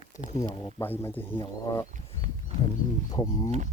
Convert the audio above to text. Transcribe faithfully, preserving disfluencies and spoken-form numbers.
จะเหี่ยวใบมันจะเหี่ยวก็ ผม